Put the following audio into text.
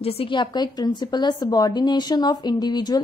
जैसे कि आपका एक प्रिंसिपल है subordination of individual